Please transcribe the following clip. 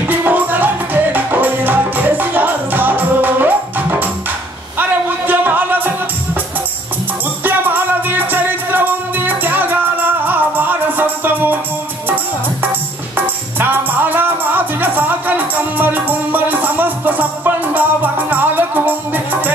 మూటలను తేలిపోయిన కేసీఆర్ గారు. అరే ఉద్యమాలది చరిత్ర ఉంది, త్యాగాల వారసత్వము. నా మాల మాదిగ సాకలి కమ్మరి కుమ్మరి సమస్త సబ్బండ వర్ణాలకు ఉంది.